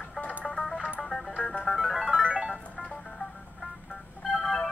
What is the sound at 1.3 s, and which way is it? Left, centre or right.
Music, left.